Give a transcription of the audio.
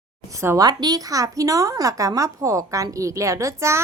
สวัสดีค่ะพี่น้อง แล้วก็มาพ้อกันอีกแล้วเด้อจ้า